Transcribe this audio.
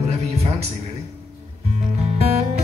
Whatever you fancy, really.